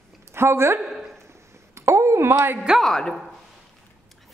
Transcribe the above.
How good? Oh my god!